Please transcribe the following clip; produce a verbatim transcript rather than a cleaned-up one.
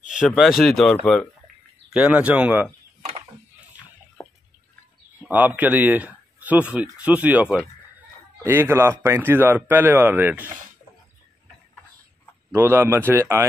Specially तौर पर कहना चाहूँगा, आपके लिए खसूसी ऑफ़र एक लाख पैंतीस हज़ार पहले वाला रेट। रोज़ा मछली आए।